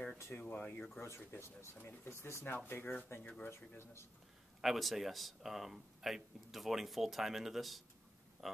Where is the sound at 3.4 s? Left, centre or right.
Left.